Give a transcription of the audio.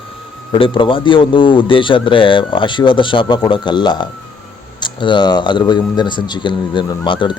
ನೋಡಿ, ಪ್ರವಾದಿಯ ಒಂದು ಉದ್ದೇಶ ಅಂದರೆ ಆಶೀರ್ವಾದ ಶಾಪ ಕೊಡೋಕ್ಕಲ್ಲ. ಅದ್ರ ಬಗ್ಗೆ ಮುಂದಿನ ಸಂಚಿಕೆಯಲ್ಲಿ ನಾನು ಮಾತಾಡ್ತೀನಿ.